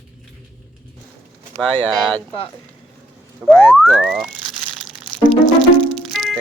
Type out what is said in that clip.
Bayad. 10 po. Bayad ko, oh.